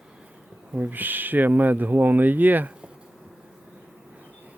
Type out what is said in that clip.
Вообще мед головне є.